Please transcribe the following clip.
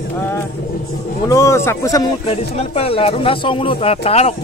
Ngolu sapí sém ngolu traditional pé laduna, so ngolu tar.